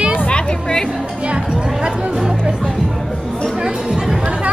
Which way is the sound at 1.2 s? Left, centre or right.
Right.